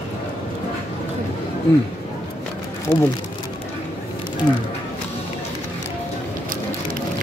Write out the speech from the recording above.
Trop bon.